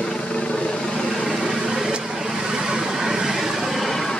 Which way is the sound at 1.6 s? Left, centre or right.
Centre.